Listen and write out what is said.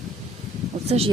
Оце ж.